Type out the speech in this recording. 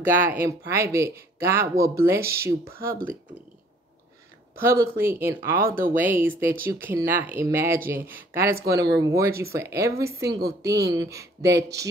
God in private, God will bless you publicly. Publicly in all the ways that you cannot imagine. God is going to reward you for every single thing that